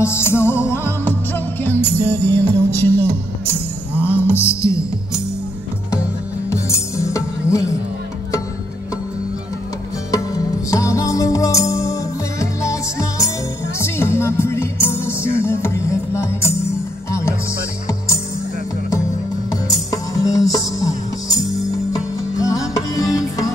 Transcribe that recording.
Snow, I'm drunk and dirty, and don't you know I'm still willing. Was out on the road late last night, seen my pretty Alice in every headlight. Alice, Alice, Alice. I've been